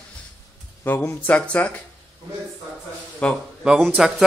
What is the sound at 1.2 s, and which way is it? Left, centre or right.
Speech, centre.